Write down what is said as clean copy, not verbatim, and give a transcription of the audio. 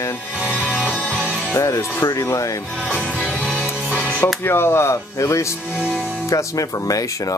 That is pretty lame. Hope y'all at least got some information.